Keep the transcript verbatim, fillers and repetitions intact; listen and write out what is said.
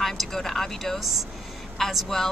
Time to go to Abydos as well.